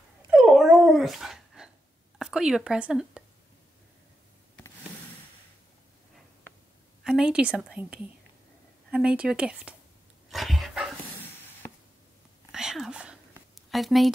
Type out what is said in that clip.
I've got you a present. I made you something, Key. I made you a gift. I have. I've made